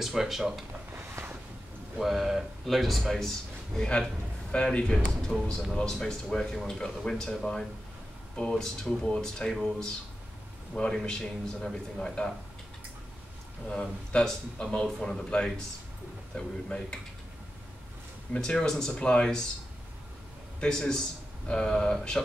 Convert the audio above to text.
This workshop where loads of space. We had fairly good tools and a lot of space to work in when we built the wind turbine. Boards, toolboards, tables, welding machines and everything like that. That's a mold for one of the blades that we would make. Materials and supplies. This is a shop.